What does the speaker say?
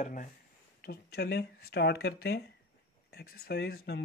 करना है। तो चलें स्टार्ट करते हैं। Exercise number.